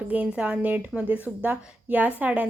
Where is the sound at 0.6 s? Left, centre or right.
Right.